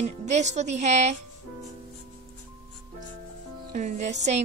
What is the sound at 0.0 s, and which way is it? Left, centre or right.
A woman's voice, right.